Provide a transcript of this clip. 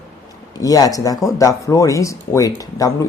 ইয়ে আছে দেখো, the floor is wet,